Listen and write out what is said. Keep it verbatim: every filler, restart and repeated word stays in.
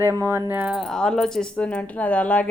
అని ఆలోచిస్తూనే ఉంటాను. అది అలాగే.